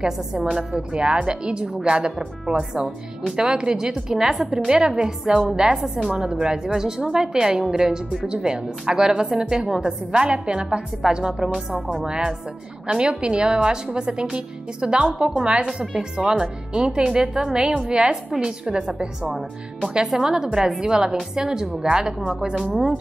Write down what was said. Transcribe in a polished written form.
Que essa semana foi criada e divulgada para a população. Então eu acredito que nessa primeira versão dessa Semana do Brasil a gente não vai ter aí um grande pico de vendas. Agora você me pergunta se vale a pena participar de uma promoção como essa. Na minha opinião, eu acho que você tem que estudar um pouco mais a sua persona e entender também o viés político dessa persona, porque a Semana do Brasil ela vem sendo divulgada como uma coisa muito